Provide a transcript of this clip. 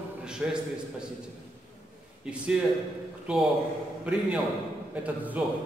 Пришествие Спасителя. И все, кто принял этот зов,